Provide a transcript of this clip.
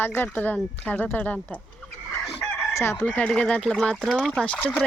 కడుగుతాడంట. చేపలు కడిగే దాంట్లో మాత్రం ఫస్ట్.